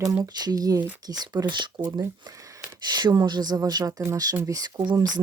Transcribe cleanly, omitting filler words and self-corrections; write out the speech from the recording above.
Чи є якісь перешкоди, що може заважати нашим військовим?